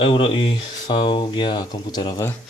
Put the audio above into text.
Euro i VGA komputerowe.